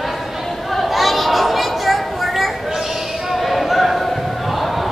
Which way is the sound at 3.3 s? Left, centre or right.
Centre.